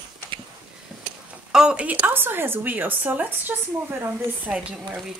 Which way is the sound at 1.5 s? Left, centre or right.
Centre.